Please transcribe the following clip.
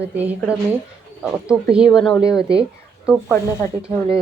होते. इकडं मी तूपही बनवले होते, तूप काढण्यासाठी ठेवले.